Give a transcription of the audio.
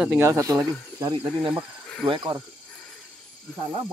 Tinggal satu lagi, cari tadi nembak 2 ekor. Di sana.